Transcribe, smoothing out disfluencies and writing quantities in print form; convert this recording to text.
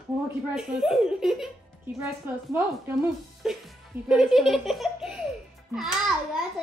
Oh, keep your eyes closed. Keep your eyes closed. Whoa, don't move. Keep your eyes closed. Ah, that's